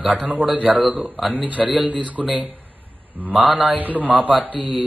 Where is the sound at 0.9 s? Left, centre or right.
Right.